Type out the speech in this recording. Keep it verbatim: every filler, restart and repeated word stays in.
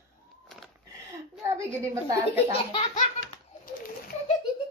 Grabe, gini mataas kasama.